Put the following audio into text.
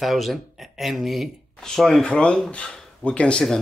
1000 NE. So in front we can see the